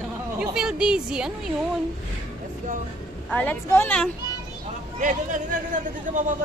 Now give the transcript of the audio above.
You feel dizzy. Ano yun? Let's go. Ah, let's go na. Yeah, doon na, doon na, doon na, doon na.